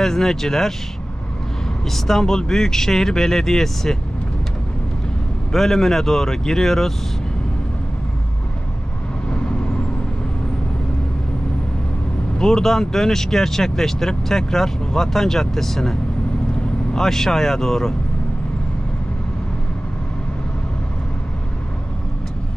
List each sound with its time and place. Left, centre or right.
0.0 s speech: centre
1.9 s speech: centre
5.5 s speech: centre
12.4 s speech: centre